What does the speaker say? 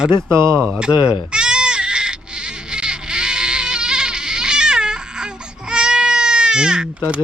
다 됐어, 아들. 짜증.